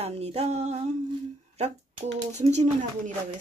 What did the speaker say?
합니다. 라꾸 숨쉬는 화분이라 그래서.